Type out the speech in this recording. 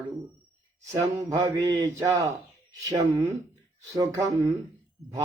సంభవేచ శం సుఖం.